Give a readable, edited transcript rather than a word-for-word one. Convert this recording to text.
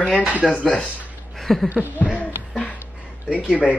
Hand, she does this. Thank you, baby.